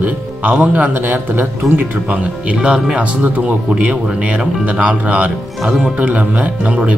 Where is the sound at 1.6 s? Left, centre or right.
Centre.